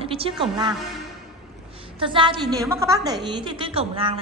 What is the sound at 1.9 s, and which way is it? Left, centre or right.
A woman's voice, centre.